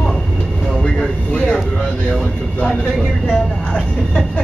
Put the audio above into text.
Well, we go around the other one comes down this way. I figured that out.